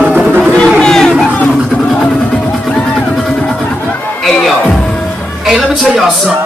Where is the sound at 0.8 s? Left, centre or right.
Centre.